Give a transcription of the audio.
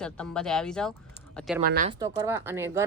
તમે બધા આવી જાઓ અત્યારમાં નાસ્તો કરવા અને.